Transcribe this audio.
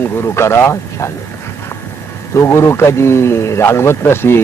गुरु करा छान. तो गुरु कधी रागवत नसे.